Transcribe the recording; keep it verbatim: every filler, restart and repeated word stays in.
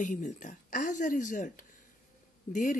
नहीं मिलता। As a result there.